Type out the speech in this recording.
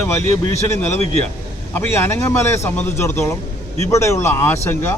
വലിയ ഭീഷണി നിലനിൽക്കുകയാണ്. അപ്പോൾ ഈ അനങ്ങന്മലയെ സംബന്ധിച്ചിടത്തോളം ഇവിടെയുള്ള ആശങ്ക,